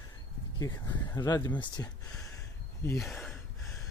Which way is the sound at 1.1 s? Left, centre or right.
Centre.